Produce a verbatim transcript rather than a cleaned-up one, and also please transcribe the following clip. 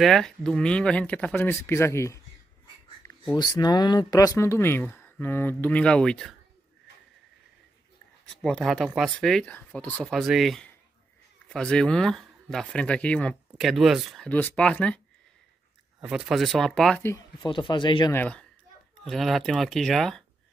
É, domingo a gente quer tá fazendo esse piso aqui. Ou se não, no próximo domingo. No domingo a oito. As portas já estão quase feitas. Falta só fazer fazer uma da frente aqui, uma que é duas, é duas partes, né? Aí falta fazer só uma parte e falta fazer a janela. A janela já tem uma aqui já.